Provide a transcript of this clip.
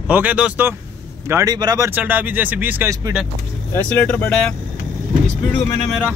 Okay दोस्तों, गाड़ी बराबर चल रहा है अभी, जैसे 20 का स्पीड है, एक्सीलेटर बढ़ाया, स्पीड को मैंने मेरा।